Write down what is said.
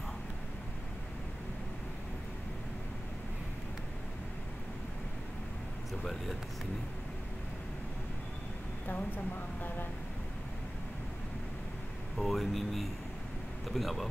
Coba lihat di sini. Tahun sama anggaran. Oh ini nih, tapi nggak apa-apa.